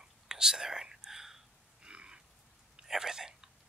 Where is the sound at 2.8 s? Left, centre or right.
Centre.